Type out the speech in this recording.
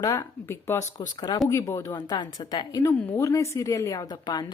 Big ಬಾಸ್ಗೋಸ್ಕರ ಮುಗಿಬಹುದು ಅಂತ ಅನ್ಸುತ್ತೆ. ಇನ್ನು ಮೂರನೇ ಸೀರಿಯಲ್ ಯಾವ್ದಪ್ಪ ಅಂದ್ರೆ.